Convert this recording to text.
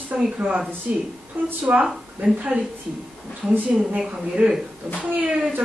통치성이 그러하듯이 통치와 mentality, 정신의 관계를 어떤 통일적.